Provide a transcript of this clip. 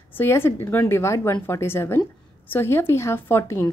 So yes, it's going to divide 147. So here we have 14.